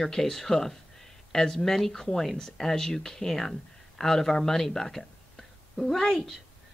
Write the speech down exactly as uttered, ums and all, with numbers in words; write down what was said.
Your case, hoof, as many coins as you can out of our money bucket. Right.